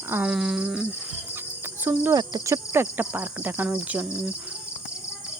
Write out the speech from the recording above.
সুন্দর একটা ছোট্ট একটা পার্ক দেখানোর জন্য।